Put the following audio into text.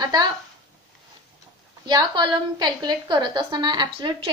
आता या column calculate करत असताना ॲब्सोल्यूट.